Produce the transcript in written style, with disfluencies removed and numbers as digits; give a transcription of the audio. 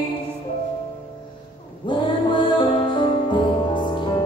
When will things get